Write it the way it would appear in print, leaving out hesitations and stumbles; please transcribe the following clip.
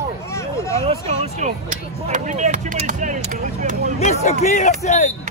All right, let's go, let's go. Hey, we may have too many centers, but at least we have more than Mr. Peterson!